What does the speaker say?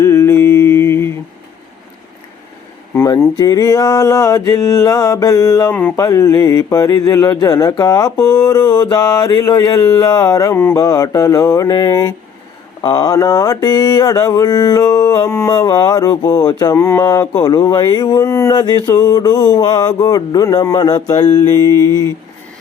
మంచిర్యాల జిల్లా బెల్లంపల్లి పరిధిలో జనకాపూరు దారిలో ఎల్లారం బాటలోనే ఆనాటి అడవుల్లో అమ్మవారు పోచమ్మ కొలువై ఉన్నది చూడు వాగొడ్డున మన తల్లి.